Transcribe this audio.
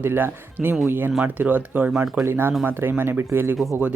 ನೀವು ಏನು ಮಾಡ್ತೀರೋ ಅದು ಮಾಡ್ಕೊಳ್ಳಿ, ನಾನು ಮಾತ್ರ ಈ ಮನೆ ಬಿಟ್ಟು ಎಲ್ಲಿಗೂ ಹೋಗೋದಿಲ್ಲ.